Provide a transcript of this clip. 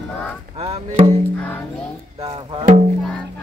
Ami. Da pang.